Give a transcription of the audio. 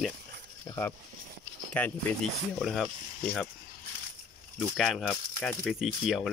เนี่ยนะครับ ก้านจะเป็นสีเขียวนะครับ นี่ครับ ดูก้านครับ ก้านจะเป็นสีเขียว